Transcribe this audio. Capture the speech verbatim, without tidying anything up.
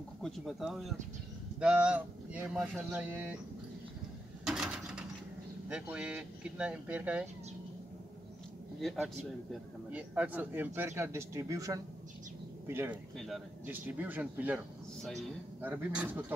कुछ बताओ यार। दा ये माशाल्लाह, ये देखो ये कितना एम्पेयर का है? ये आठ सौ एम्पेयर का। ये आठ सौ एम्पेयर का डिस्ट्रीब्यूशन पिलर है। पिलर है, डिस्ट्रीब्यूशन पिलर, सही है। अरबी में इसको।